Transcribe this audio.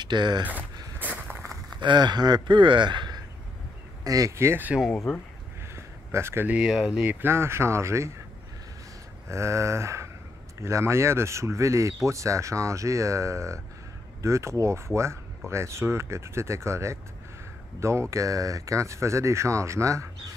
J'étais un peu inquiet, si on veut, parce que les plans ont changé. Et la manière de soulever les poutres, ça a changé deux, trois fois pour être sûr que tout était correct. Donc, quand tu faisais des changements,